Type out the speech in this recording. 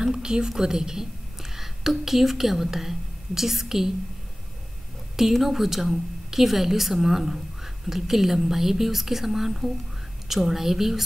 हम क्यूब को देखें तो क्यूब क्या होता है, जिसकी तीनों भुजाओं की वैल्यू समान हो, मतलब कि लंबाई भी उसकी समान हो, चौड़ाई भी।